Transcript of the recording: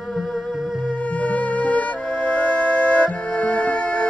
(no speech)